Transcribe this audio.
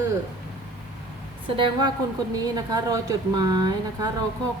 แสดงว่าคนคนนี้นะคะ รอจดหมายนะคะ รอข้อ